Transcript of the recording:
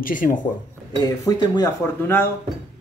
Muchísimo juego. Fuiste muy afortunado.